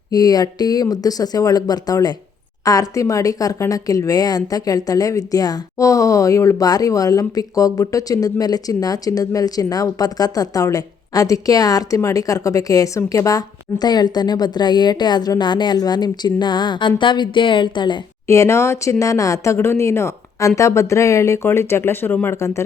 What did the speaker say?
ಈ ಅಟ್ಟಿ ಮುದ್ದು ಸೊಸೆ ಒಳಗೆ ಬರ್ತಾವಳೆ, ಆರತಿ ಮಾಡಿ ಕರ್ಕಣಕ್ಕಿಲ್ವೇ ಅಂತ ಕೇಳ್ತಾಳೆ ವಿದ್ಯಾ. ಓಹೋ, ಇವಳು ಬಾರಿ ಒಲಿಂಪಿಕ್ ಹೋಗ್ಬಿಟ್ಟು ಚಿನ್ನದ ಮೇಲೆ ಚಿನ್ನ, ಚಿನ್ನದ ಮೇಲೆ ಚಿನ್ನ ಪದಕ ತರ್ತಾವಳೆ, ಅದಕ್ಕೆ ಆರತಿ ಮಾಡಿ ಕರ್ಕೋಬೇಕೆ, ಸುಮ್ಕೆ ಬಾ ಅಂತ ಹೇಳ್ತಾನೆ ಭದ್ರ. ಏಟೆ ಆದ್ರೂ ನಾನೇ ಅಲ್ವಾ ನಿಮ್ ಚಿನ್ನ ಅಂತ ವಿದ್ಯೆ ಹೇಳ್ತಾಳೆ. ಏನೋ ಚಿನ್ನನ ತಗಡು ನೀನು ಅಂತ ಭದ್ರ ಹೇಳಿ ಕೋಳಿ ಜಗಳ ಶುರು ಮಾಡ್ಕೊಂತಾರೆ.